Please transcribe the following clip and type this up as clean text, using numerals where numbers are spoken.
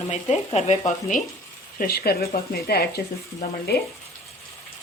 మనమైతే కరివేపాకుని, ఫ్రెష్ కరివేపాకుని అయితే యాడ్ చేసేసుకుందామండి.